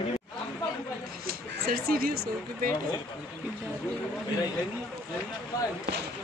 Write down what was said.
Sir serious होके बैठे।